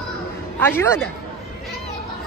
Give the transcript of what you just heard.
Ajuda!